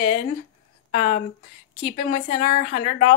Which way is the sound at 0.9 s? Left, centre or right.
Left.